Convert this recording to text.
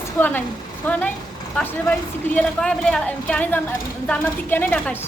ছোঁয়া নাই, ছোঁয়া নাই। পাশের বাড়ির সিকিউরিটি কয় বলে কেন জান্নাতি কেন ডাকাস?